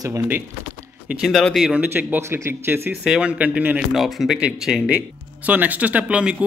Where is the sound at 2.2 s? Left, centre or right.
Right.